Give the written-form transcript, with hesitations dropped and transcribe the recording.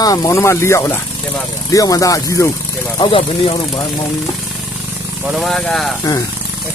မောင်နှမ၄ယောက်လား။ တင်ပါဗျာ။ ၄ယောက်မှသားအကြီးဆုံး။ တင်ပါ။ အောက်ကဘယ်နှစ်ယောက်တော့ဘာမောင် မောင်နှမက အင်း။